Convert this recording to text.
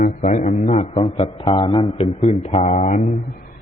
อาศัยอำนาจของศรัทธานั่นเป็นพื้นฐาน